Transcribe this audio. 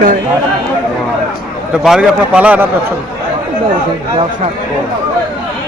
এটা বাড়ির আপনার পালা না ব্যবসা? ব্যবসা।